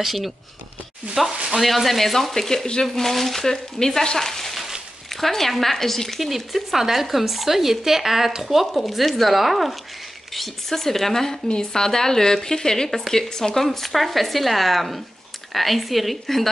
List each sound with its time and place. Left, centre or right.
0.0 s speech: centre
2.3 s speech: centre
3.0 s speech: centre
3.4 s speech: centre
4.2 s a sound: centre
5.1 s speech: centre
11.4 s speech: left
13.6 s speech: centre